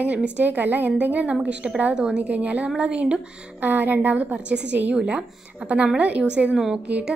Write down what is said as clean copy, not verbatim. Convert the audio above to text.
Mistake അല്ല, എന്തെങ്കിലും നമുക്ക് ഇഷ്ടപ്പെടാതെ തോന്നിക്കഴിഞ്ഞാൽ നമ്മളത് വീണ്ടും രണ്ടാമത് പർച്ചേസ് ചെയ്യൂല. അപ്പം നമ്മൾ യൂസ് ചെയ്ത് നോക്കിയിട്ട്.